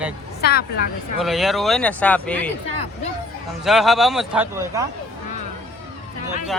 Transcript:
સાપ લાગે છે. ઓલો યરો હોય ને સાપ એવી. સાપ જો. આમ જળ હાબ આમ જ થતું હોય કા? હા. જો.